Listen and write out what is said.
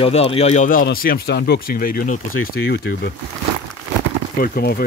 Jag gör världens sämsta unboxing-video nu precis till YouTube. Folk kommer att få.